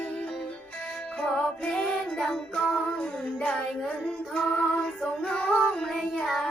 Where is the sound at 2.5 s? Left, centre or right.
Left.